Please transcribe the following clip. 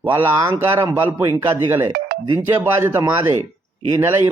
వాళ్ళ అహంకారం బల్పు ఇంకా దిగలే, దించే బాధ్యత మాదే. ఈ నెల.